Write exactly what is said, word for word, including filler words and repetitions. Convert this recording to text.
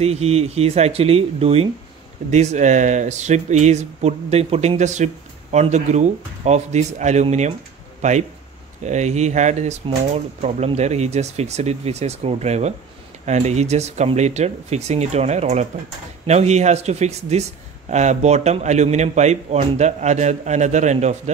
He, he is actually doing this uh, strip. He is put the, putting the strip on the groove of this aluminum pipe. Uh, he had a small problem there. He just fixed it with a screwdriver, and he just completed fixing it on a roller pipe. Now he has to fix this uh, bottom aluminum pipe on the another end of the